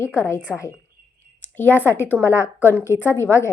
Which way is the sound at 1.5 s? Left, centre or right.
Left.